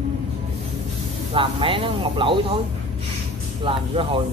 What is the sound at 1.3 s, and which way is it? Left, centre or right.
Speech, right.